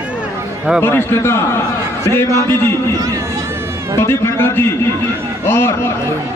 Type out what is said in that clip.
वरिष्ठ नेता विजय मांझी जी, प्रदीप ठाकर जी और।